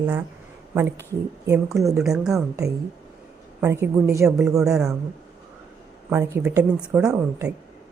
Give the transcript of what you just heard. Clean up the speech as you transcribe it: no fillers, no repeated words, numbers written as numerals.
మనకి ఎముకలు దృఢంగా ఉంటాయి. మనకి గుండె జబ్బులు కూడా రావు. మనకి విటమిన్స్ కూడా ఉంటాయి.